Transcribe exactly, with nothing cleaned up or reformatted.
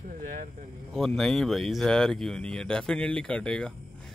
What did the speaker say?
ओ नहीं भाई, जहर क्यों नहीं है, डेफिनेटली काटेगा।